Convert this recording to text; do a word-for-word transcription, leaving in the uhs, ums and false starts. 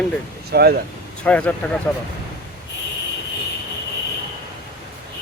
ছয় হাজার। ছয় হাজার টাকা চাঁদা।